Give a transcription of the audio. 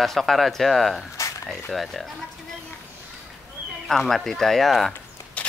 Sokaraja. Nah, itu aja. Ahmad Hidayah.